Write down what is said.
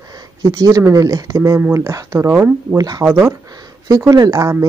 كتير من الاهتمام والاحترام والحذر في كل الأعمال.